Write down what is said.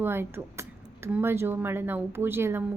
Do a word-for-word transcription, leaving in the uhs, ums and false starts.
ಆಯಿತು. ತುಂಬ ಜೋರು ಮಳೆ. ನಾವು ಪೂಜೆ ಎಲ್ಲ.